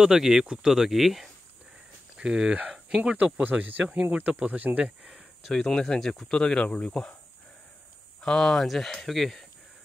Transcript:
굽더덕이 그 흰굴떡 버섯이죠. 흰굴떡 버섯인데 저희 동네에서 이제 굽더덕이라고 불리고, 아, 이제 여기.